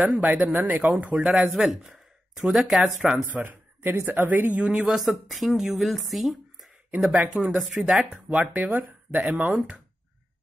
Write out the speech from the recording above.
Done by the non-account holder as well through the cash transfer. There is a very universal thing you will see in the banking industry that whatever the amount